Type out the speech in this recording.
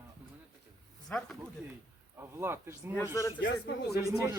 Зверху буде. Окей. А Влад, ти ж зможеш. Я зараз це все зніму. Ти зможеш.